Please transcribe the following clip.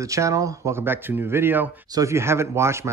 The channel. Welcome back to a new video. So if you haven't watched my